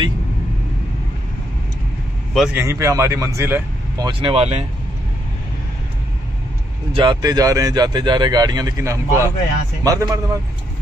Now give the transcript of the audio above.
बस यहीं पे हमारी मंजिल है, पहुंचने वाले हैं। जाते जा रहे हैं, जाते जा रहे हैं गाड़ियां, लेकिन हमको यहाँ से मार दे, मार दे, मार दे।